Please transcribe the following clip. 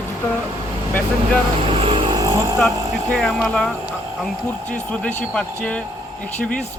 जिथं पॅसेंजर झोपतात तिथे आम्हाला अंकुरची स्वदेशी 500 120.